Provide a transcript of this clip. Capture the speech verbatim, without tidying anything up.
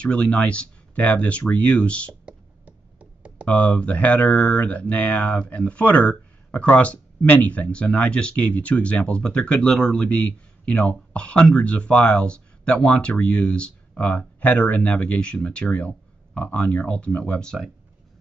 Really nice to have this reuse of the header, the nav, and the footer across many things. And I just gave you two examples, but there could literally be, you know, hundreds of files that want to reuse uh, header and navigation material uh, on your ultimate website.